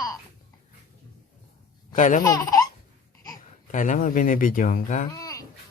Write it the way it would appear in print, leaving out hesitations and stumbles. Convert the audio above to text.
Kala mo binibidyohan ka?